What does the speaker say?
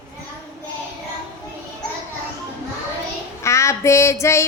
આભે જઈ.